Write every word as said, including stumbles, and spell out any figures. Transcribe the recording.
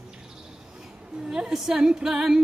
E sempre.